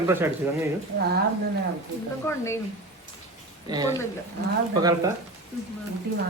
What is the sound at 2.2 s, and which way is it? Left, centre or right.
Speech, centre.